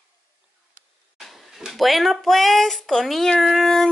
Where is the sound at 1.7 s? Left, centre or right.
Centre.